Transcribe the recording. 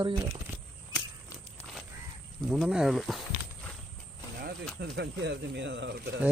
മൂന്നെണ്ണേ ഉള്ളൂ.